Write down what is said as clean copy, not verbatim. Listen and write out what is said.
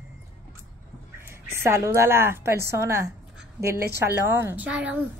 Saluda a las personas. Dile shalom. Shalom.